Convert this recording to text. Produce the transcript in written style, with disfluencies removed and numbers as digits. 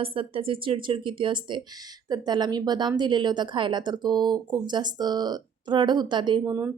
असतात त्याची चिडचिड किती असते. तर त्याला मी बदाम दिलेले होता खायला, तर तो खूप जास्त रडत होता ते म्हणून.